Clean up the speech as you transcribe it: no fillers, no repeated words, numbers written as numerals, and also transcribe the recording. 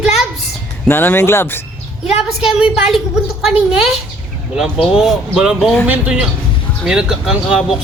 Gloves. Nanu meng gloves? Ilabas kaya mu ing bali ku buntuk kanini e. Balang pa mu, balang pa momento niya. May nagkakangkabok.